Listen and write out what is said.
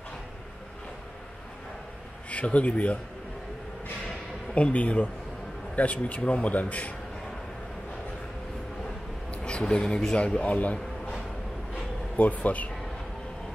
Şaka gibi ya. 10.000 euro. Gerçi bu 2010 modelmiş. Şurada yine güzel bir R-Line Golf var.